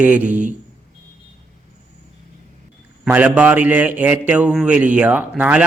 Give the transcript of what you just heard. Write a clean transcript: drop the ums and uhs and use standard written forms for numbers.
മലബാറിലെ ഏറ്റവും വലിയ.